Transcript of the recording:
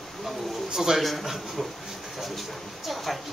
素材でね。はい。